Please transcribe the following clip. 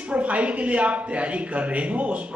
Profile के लिए आप तैयारी कर रहे हो उस।